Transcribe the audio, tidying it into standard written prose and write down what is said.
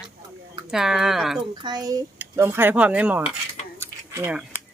จ้า ต้มไข่ ต้มไข่พร้อมในหม้อเนี่ย